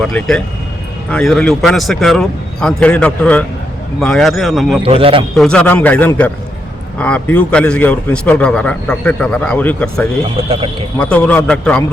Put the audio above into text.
ಬರಲಿಕ್ಕೆ. ಇದರಲ್ಲಿ ಉಪನ್ಯಾಸಕರು ಅಂಥೇಳಿ ಡಾಕ್ಟರ್ ಯಾರು ನಮ್ಮ ತುಳಜಾರಾಮ್ ಗಾಯ್ದನ್ಕರ್, PU ಕಾಲೇಜಿಗೆ ಅವರು ಪ್ರಿನ್ಸಿಪಾಲ್ ಅದಾರ, ಡಾಕ್ಟರೇಟ್ ಅದಾರ, ಅವ್ರಿಗೆ ಕರ್ಸ್ತಾ ಇದೀವಿ. ಮತ್ತೊಬ್ಬರು ಡಾಕ್ಟರ್.